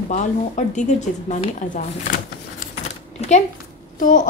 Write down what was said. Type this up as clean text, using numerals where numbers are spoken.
बाल हों और दीगर जिस्मानी अज़ा हों। ठीक है, तो।